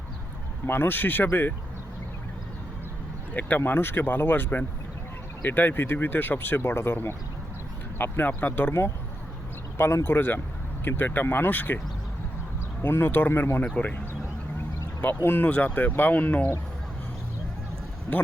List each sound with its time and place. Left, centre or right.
0.7 s speech: left
3.6 s speech: left
9.7 s speech: left
12.8 s speech: left
15.2 s speech: left
15.4 s speech: left